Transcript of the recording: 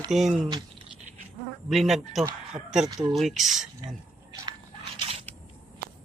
Natin blinag to after 2 weeks. Ayan.